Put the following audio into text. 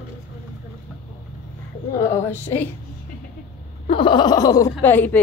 Oh, is she? Oh, baby.